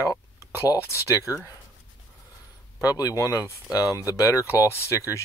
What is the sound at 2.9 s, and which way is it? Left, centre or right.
Speech, left.